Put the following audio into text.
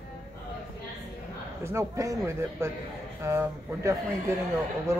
There's no pain with it, but we're definitely getting a little.